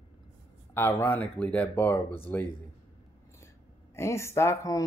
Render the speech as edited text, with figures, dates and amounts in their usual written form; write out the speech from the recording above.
Ironically, that bar was lazy. Ain't Stockholm